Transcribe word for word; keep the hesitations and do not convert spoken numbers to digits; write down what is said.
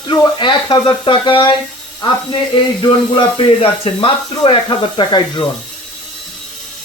মাত্র এক হাজার টাকায় আপনি এই ড্রোনগুলা পেয়ে যাচ্ছেন, মাত্র এক হাজার টাকায় ড্রোন।